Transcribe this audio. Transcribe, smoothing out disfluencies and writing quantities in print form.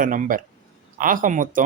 Number. ஆக மொத்தம்.